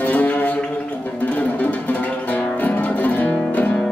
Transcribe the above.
(no speech)